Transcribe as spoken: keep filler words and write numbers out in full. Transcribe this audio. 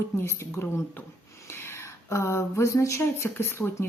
Ґрунту. Визначається кислотність.